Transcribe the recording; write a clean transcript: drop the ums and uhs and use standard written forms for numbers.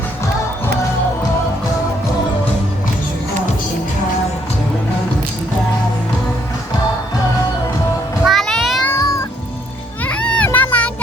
มาแล้ว น่ารัก